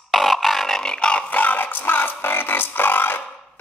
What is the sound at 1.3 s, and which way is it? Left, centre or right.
Music, left.